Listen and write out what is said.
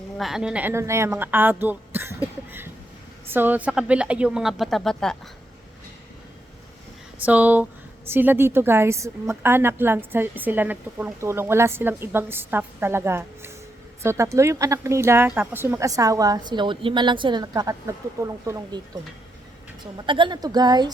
Mga ano na yan, mga adult. So, sa kabila ay yung mga bata-bata. So, sila dito guys, mag-anak lang sila nagtutulong-tulong. Wala silang ibang staff talaga. So, tatlo yung anak nila, tapos yung mag-asawa, sila, lima lang sila nagtutulong-tulong dito. So, matagal na to guys.